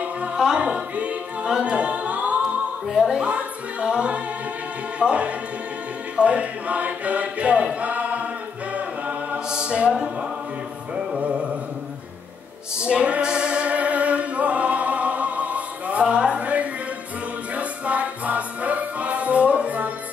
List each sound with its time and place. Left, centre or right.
0.6 s music: right
1.5 s a capella: right
2.9 s speech: centre
6.1 s choir: right
9.5 s music: centre
11.1 s mantra: right
12.7 s singing: centre
17.6 s music: right